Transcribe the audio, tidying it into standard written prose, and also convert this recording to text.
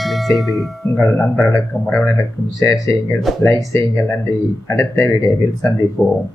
Click செய்து உங்கள் நண்பர்களுக்கும் உறவினர்களுக்கும் ஷேர் செய்யுங்கள், லைக் செய்யுங்கள். நன்றி. அடுத்த வீடியோவில் சந்திப்போம்.